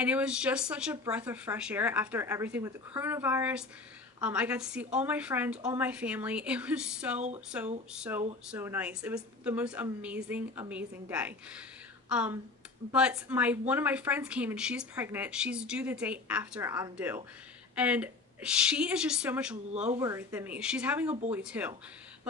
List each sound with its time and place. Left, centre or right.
0.0 s speech: centre
7.2 s speech: right
7.9 s speech: centre